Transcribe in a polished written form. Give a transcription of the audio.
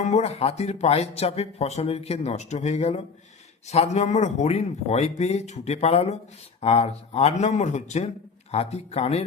নম্বর, হাতির পায়ের চাপে ফসলের ক্ষেত নষ্ট হয়ে গেল। 7 নম্বর, হরিণ ভয় পেয়ে ছুটে পালালো। আর 8 নম্বর হচ্ছে হাতি কানের।